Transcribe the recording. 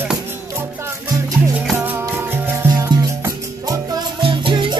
Solta a mandinga.